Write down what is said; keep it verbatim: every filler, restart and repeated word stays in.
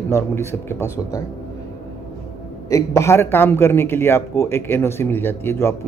Normally सबके पास होता है। एक बाहर काम करने के लिए आपको एक N O C मिल जाती है जो आप।